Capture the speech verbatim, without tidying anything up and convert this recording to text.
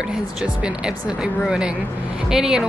It has just been absolutely ruining any and